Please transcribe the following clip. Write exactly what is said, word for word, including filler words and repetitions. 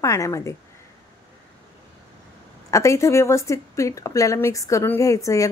पाण्यामध्ये. आता इथं व्यवस्थित पीठ आपल्याला मिक्स करून घ्यायचं या.